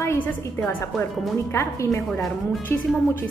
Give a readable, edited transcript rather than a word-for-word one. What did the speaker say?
Países y te vas a poder comunicar y mejorar muchísimo, muchísimo.